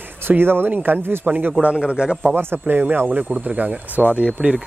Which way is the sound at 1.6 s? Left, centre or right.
Centre.